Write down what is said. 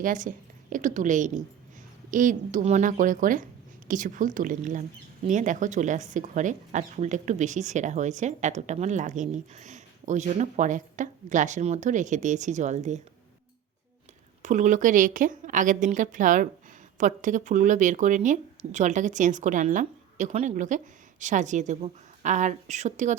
গেছে, একটু তুলেই নিই। এই দুমনা করে করে কিছু ফুল তুলে নিলাম। নিয়ে দেখো চলে আসছে ঘরে। আর ফুলটা একটু বেশি ছেঁড়া হয়েছে, এতটা আমার লাগেনি, ওই জন্য পরে একটা গ্লাসের মধ্যে রেখে দিয়েছি জল দিয়ে। ফুলগুলোকে রেখে আগের দিনকার ফ্লাওয়ার পট থেকে ফুলগুলো বের করে নিয়ে জলটাকে চেঞ্জ করে আনলাম। এখন এগুলোকে সাজিয়ে দেবো। আর সত্যি কথা।